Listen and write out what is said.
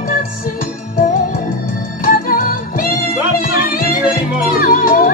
Love don't live here anymore.